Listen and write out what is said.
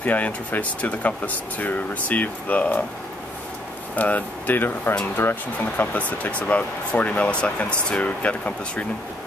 SPI interface to the compass to receive the data and direction from the compass. It takes about 40 milliseconds to get a compass reading.